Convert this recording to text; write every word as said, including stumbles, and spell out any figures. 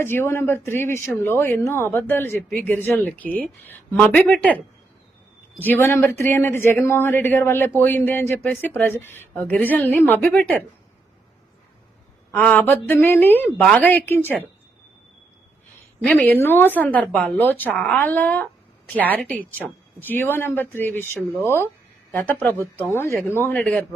GO number three విషయంలో ఎన్నో అబద్ధాలు చెప్పి గిరిజనులకి మభ్యపెట్టారు. GO number three అనేది జగన్మోహన్ రెడ్డి గారి వల్లే పోయింది అని చెప్పేసి ప్రజ గిరిజనుల్ని మభ్యపెట్టారు. ఆ అబద్ధమేని బాగా ఎక్కించారు. మేము ఎన్నో సందర్భాల్లో చాలా క్లారిటీ ఇచ్చాం. GO number three విషయంలో గత ప్రభుత్వం, జగన్మోహన్ రెడ్డి గారి.